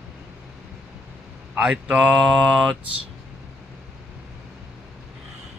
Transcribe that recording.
I thought.